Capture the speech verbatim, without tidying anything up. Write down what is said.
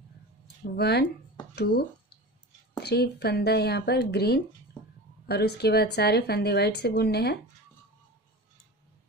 One two three फंदा यहाँ पर ग्रीन और उसके बाद सारे फंदे वाइट से बुनने हैं।